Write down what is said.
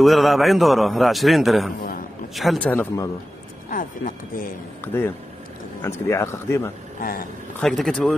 راه 40 دورو، راه 20 درهم. شحال انت هنا في الناظور؟ فينا قديم. قديم. عندك الإعاقة قديمة؟ آه. خايك.